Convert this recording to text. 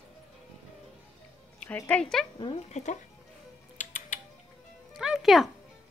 갈까 이제? 응, 가자. 아, 귀여워.